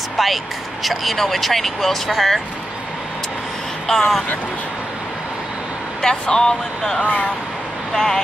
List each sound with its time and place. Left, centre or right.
0.2 s speech: centre
3.8 s speech: centre
6.0 s speech: centre
7.0 s speech: left
7.9 s speech: centre